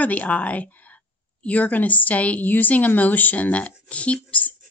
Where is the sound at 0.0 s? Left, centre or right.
Centre.